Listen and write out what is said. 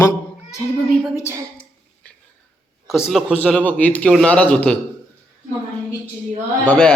मग. चल बबी, बबी चल. कसलं खुश झालं बघ, इतके वेळ नाराज होतं. मम्माने. बाब्या.